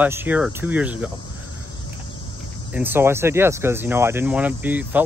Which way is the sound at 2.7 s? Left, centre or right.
Centre.